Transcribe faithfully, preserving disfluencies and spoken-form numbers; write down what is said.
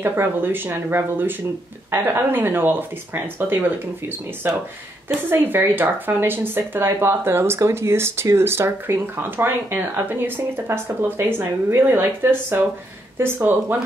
Makeup Revolution and Revolution. I don't, I don't even know all of these brands, but they really confuse me. So this is a very dark foundation stick that I bought that I was going to use to start cream contouring, and I've been using it the past couple of days and I really like this. So this will one